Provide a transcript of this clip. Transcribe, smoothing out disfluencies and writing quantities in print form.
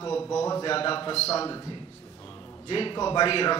को बहुत ज़्यादा पसंद थे, जिनको बड़ी।